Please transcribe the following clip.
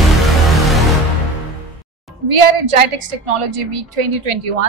We are at Gitex Technology Week 2021.